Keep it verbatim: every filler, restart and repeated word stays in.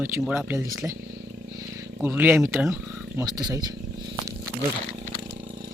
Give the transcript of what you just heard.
चिंबोडा आपल्याला दिसलाय. कुर्ली आहे मित्रांनो, मस्त साईज बघा.